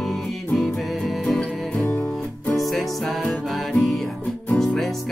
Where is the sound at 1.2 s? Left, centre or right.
Centre.